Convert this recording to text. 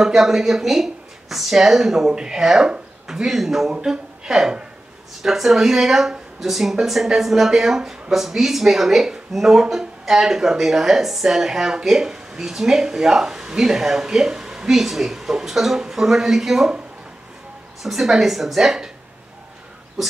क्या बनेगी अपनी? Shall not have, will not have. Structure वही रहेगा जो सिंपल सेंटेंस बनाते हैं हम, बस बीच में हमें not add कर देना है शैल have के बीच में या will have के बीच में। तो उसका जो फॉर्मेट है लिखिए वो, सबसे पहले सब्जेक्ट, उसके।